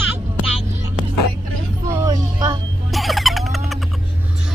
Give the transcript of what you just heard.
Phone pa.